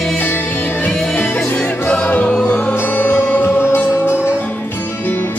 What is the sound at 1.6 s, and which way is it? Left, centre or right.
Music, left.